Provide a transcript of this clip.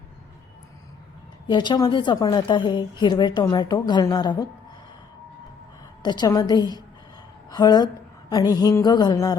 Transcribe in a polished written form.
याच्यामध्येच आपण आता हे हिरवे टोमॅटो घालणार आहोत. त्याच्यामध्ये हळद आणि हिंग घालणार.